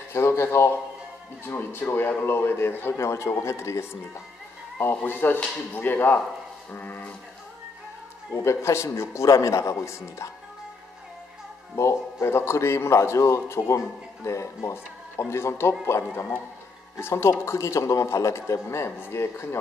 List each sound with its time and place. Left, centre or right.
0.1 s a sound: left
1.4 s a man's voice: left
4.7 s a man's voice: left
8.3 s a man's voice: left
11.7 s a man's voice: left